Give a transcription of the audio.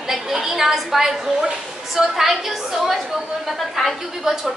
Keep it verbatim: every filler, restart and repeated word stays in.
Like eighteen hours by road. So thank you so much, Gokul. मतलब thank you भी बहुत छोटा।